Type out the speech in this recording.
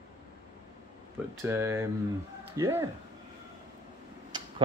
But yeah.